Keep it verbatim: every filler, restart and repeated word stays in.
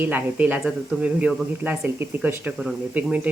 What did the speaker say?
आहे. तेलाचा तर तुम्ही व्हिडिओ बघितला असेल, किती कष्ट करून मी पिगमेंटेशन.